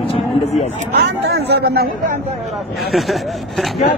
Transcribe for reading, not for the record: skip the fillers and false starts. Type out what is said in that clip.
እንደዚህ ያዝ። አንተ አንሳ በእናትህ አንተ።